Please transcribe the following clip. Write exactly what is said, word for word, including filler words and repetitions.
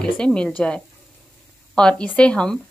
से मिल जाए। और इसे हम।